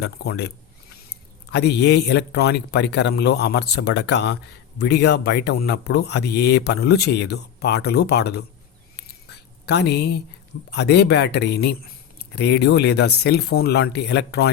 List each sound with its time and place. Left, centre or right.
0.0 s speech: left
1.5 s speech: left
9.6 s speech: left